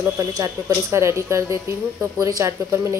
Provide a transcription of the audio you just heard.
चलो पहले chart paper इसका रेडी कर देती हूँ। तो पूरे चार्ट पेपर में नहीं।